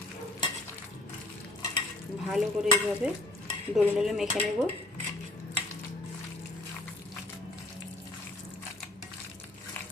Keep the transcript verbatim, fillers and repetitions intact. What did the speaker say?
ভালো করে এইভাবে ডলে ডলে মেখে নেব।